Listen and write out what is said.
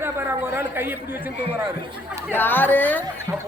பாரு, அங்க ஒரு ஆள் கையை பிடி வச்சுன்னு தூங்குறாரு. யாரு?